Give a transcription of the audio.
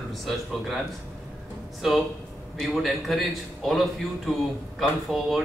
Research programs. So we would encourage all of you to come forward.